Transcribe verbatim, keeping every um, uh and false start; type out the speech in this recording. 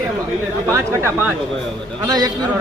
પાંચ કટા પાંચ. આના એકવીસ.